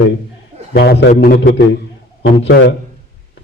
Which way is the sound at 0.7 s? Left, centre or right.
Left.